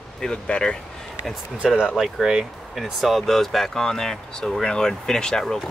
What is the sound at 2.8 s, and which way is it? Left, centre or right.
Speech, centre.